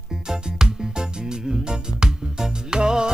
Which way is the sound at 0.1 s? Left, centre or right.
Centre.